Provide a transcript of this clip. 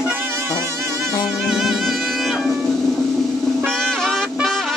(no speech)